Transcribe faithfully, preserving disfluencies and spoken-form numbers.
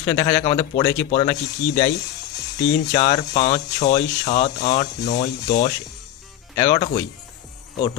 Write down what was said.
দেখা যাক আমাদের পরে কি পড়ে না কি কী দেয়। তিন চার পাঁচ ছয় সাত আট নয় দশ এগারোটা কই? ও।